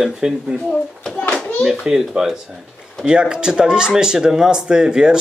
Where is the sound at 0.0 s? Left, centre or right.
Centre.